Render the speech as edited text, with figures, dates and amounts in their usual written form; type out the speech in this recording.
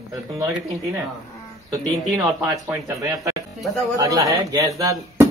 तुम दोनों के 3-3 है, तो 3-3 और 5 पॉइंट चल रहे हैं अब तक। अगला है गैस the.